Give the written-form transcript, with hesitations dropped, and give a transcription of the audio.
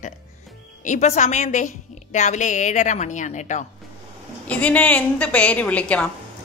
ഇപ്പം സമയം ദേ രാവിലെ 7:30 മണിയാണ് കേട്ടോ. ഇതിനെ എന്ത് പേര് വിളിക്കണം?